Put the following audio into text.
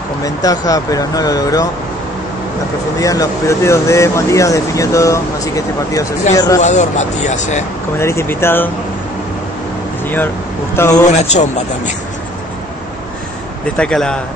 Con ventaja, pero no lo logró. La profundidad en los peloteos de Matías definió todo, así que este partido se Gran cierra. jugador Matías, Comentarista invitado, el señor Gustavo Muy buena chomba también. Destaca la